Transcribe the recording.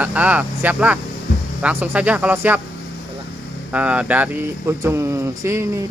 Siaplah. Langsung saja kalau siap. Dari ujung sini.